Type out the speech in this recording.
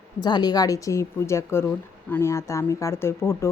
झाली गाडीची ही पूजा करून आणि आता आम्ही काढतोय फोटो.